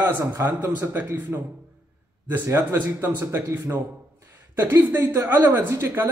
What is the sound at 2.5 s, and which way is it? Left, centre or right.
Speech, right.